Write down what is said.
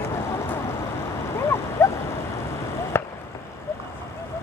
Bella, look.